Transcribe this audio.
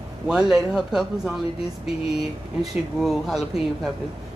One lady, her peppers only this big, and she grew jalapeno peppers.